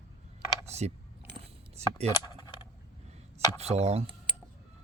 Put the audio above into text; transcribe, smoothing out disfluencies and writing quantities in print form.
10 11 12